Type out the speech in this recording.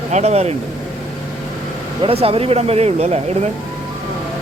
അവിടെ വേറെ ഉണ്ട്. ഇവിടെ ശബരിപീഠം വരെയേ ഉള്ളൂ അല്ലേ ഇവിടുന്ന്?